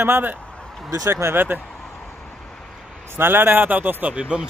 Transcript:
E madhe, dyshek me vete. S'na la rehat autostop, i bëmë.